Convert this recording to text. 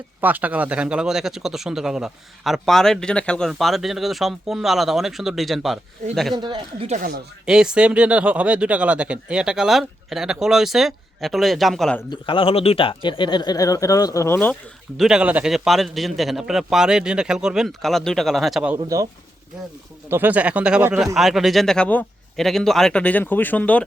পাঁচটা কালার দেখেন, কালারগুলো দেখাচ্ছি কত সুন্দর কালারগুলো। আর পাড়ের ডিজাইনটা খেয়াল করেন, পাড়ের ডিজাইনটা কিন্তু সম্পূর্ণ আলাদা, অনেক সুন্দর ডিজাইন পার। এই দেখেন। ডিজাইনটার দুইটা কালার। এই সেম ডিজাইনটা হবে দুইটা কালার। দেখেন, এই একটা কালার, এটা একটা খোলা হয়েছে, একটা হলো জাম কালার, কালার হলো দুইটা, এটা হলো দুইটা কালার। দেখেন যে পাড়ের ডিজাইন দেখেন, আপনারা পাড়ের ডিজাইনটা খেয়াল করবেন, কালার দুইটা কালার। হ্যাঁ, চাপা উঠে দাও। তো ফ্রেন্ডস, এখন দেখাবো আপনারা আরেকটা ডিজাইন দেখাবো। এটা কিন্তু আরেকটা ডিজাইন খুবই সুন্দর।